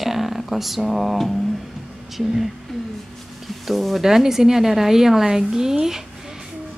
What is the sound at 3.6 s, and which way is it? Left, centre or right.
Speech, centre.